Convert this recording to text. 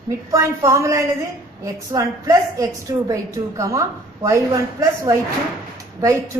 Mid point formula என்னது? X1 plus x2 by 2 comma y1 plus y2 by 2.